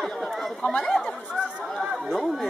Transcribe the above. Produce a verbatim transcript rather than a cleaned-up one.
On prend malade, le saucisson. Non, mais.